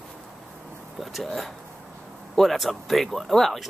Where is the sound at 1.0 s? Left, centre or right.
Centre.